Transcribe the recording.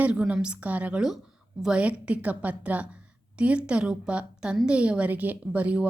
ಎಲ್ಲರಿಗೂ ನಮಸ್ಕಾರಗಳು. ವೈಯಕ್ತಿಕ ಪತ್ರ ತೀರ್ಥರೂಪ ತಂದೆಯವರಿಗೆ ಬರೆಯುವ.